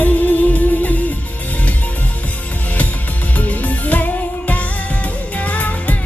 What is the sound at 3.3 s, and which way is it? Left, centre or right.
Music, left.